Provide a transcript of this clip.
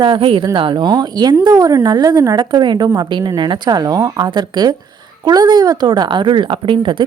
இருந்தாலும் எந்த ஒரு நல்லது நடக்க வேண்டும் அப்படின்னு நினச்சாலும் அதற்கு குலதெய்வத்தோட அருள் அப்படின்றது.